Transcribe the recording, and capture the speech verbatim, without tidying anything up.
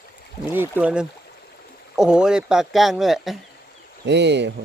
มีนี่ตัวหนึ่ง โอ้โหได้ปลาก้างด้วย นี่